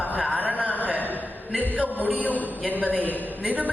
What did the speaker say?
அரணாக நிற்க முடியும் என்பதை நிரூபி.